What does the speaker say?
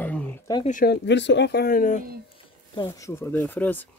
Dankeschön. Willst du auch eine? Nee. شوف هذا fraise.